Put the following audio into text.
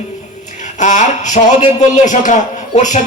আর সহদেব বলল, সখা ওর সাথে।